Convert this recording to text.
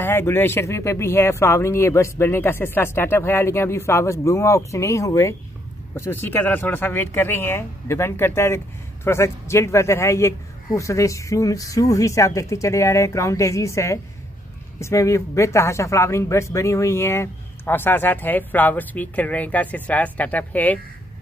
है। गुले शर्फी पे भी है फ्लावरिंग, ये बर्ड्स बनने का सिलसिला स्टार्टअप है, लेकिन अभी flowers Bloom out नहीं हुए, बस उसी का ज़रा थोड़ा सा वेट कर रहे हैं। डिपेंड करता है, थोड़ा सा चिल्ड वेदर है। ये खूबसूरत शू ही से आप देखते चले आ रहे हैं, क्राउन डेजीज है, इसमें भी बेतहाशा फ्लावरिंग बर्ड्स बनी हुई हैं और साथ साथ है फ्लावर्स भी खिल रहे हैं का सिलसिला स्टार्टअप है।